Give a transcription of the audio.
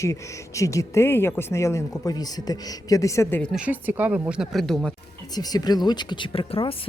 Чи дітей якось на ялинку повісити. 59. Ну, щось цікаве можна придумати. Ці всі брелочки чи прикраси.